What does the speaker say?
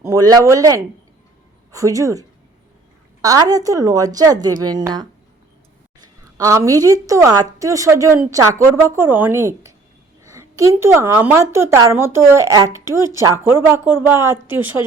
মোল্লা বললেন, হুজুর, আর এত লজ্জা দেবেন না। আমিরের তো আত্মীয় স্বজন চাকর বাকর অনেক, কিন্তু আমার তো তার মতো একটিও চাকর বাকর বা আত্মীয় স্বজন।